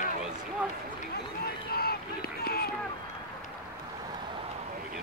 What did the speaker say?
That was number 41, Peter Francesco. Again.